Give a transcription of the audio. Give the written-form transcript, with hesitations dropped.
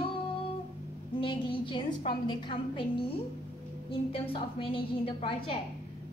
No negligence from the company in terms of managing the project.